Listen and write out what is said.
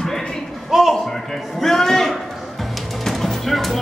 Oh! Really?